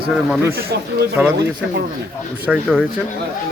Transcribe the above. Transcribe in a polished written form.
মানুষ সাড়া দিয়েছেন, উৎসাহিত হয়েছেন।